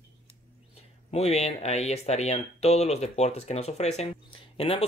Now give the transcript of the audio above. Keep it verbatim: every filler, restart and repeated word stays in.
Muy bien, ahí estarían todos los deportes que nos ofrecen. En ambos